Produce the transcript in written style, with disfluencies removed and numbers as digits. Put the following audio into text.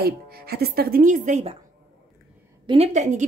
طيب هتستخدميه إزاي بقى؟ بنبدأ نجيب.